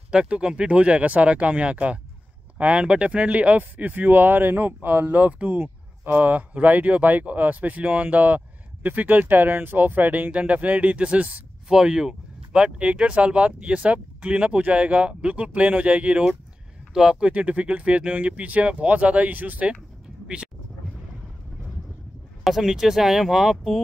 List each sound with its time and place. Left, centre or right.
0.1 s speech: centre
17.3 s speech: centre
22.4 s speech: centre